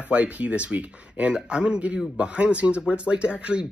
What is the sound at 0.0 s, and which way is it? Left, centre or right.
Speech, right.